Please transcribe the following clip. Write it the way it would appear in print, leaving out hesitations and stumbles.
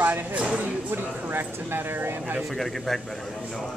Friday? What do you correct in that area? We definitely got to get back better. You know,